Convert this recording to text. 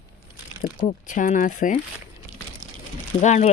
तर खूप छान असं आहे गांडूळ.